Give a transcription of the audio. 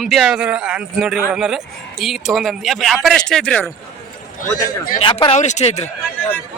ಆದ್ರ ಅಂತ ನೋಡ್ರಿ ಇವ್ರು ಅನ್ನೋರು. ಈಗ ತೊಗೊಂಡ್ ವ್ಯಾಪಾರ ಎಷ್ಟೇ ಐತ್ರಿ ಅವರು? ವ್ಯಾಪಾರ ಅವ್ರು ಎಷ್ಟೇ ಐತ್ರಿ?